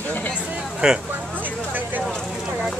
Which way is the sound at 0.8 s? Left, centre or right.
Centre.